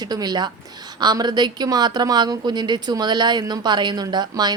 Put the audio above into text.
ുമില്ല. അമൃതയ്ക്കു മാത്രമാകും കുഞ്ഞിന്റെ ചുമതല എന്നും പറയുന്നുണ്ട്.